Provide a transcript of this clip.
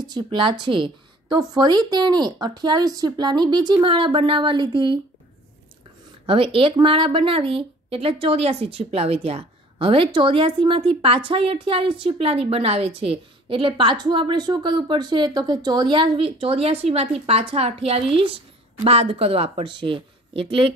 છીપલા છે. તો ફરી તેણે 28 છીપલાની બીજી માળા બનાવવા લીધી. હવે એક માળા બનાવી એટલે 84 છીપલા વધ્યા. હવે 84માંથી પાછા 28 છીપલાની બનાવે છે, એટલે પાછું આપણે શું કરવું પડશે? તો કે 84માંથી પાછા 28 બાદ કરવા પડશે. એટલે